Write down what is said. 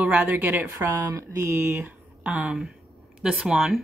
Rather get it from the Swan.